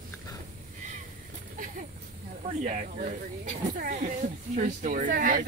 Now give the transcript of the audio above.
Pretty accurate. It's alright, boo. True story. It's alright.